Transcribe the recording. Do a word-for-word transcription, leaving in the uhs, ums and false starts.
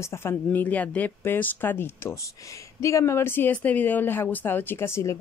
Esta familia de pescaditos. Díganme a ver si este video les ha gustado, chicas, si les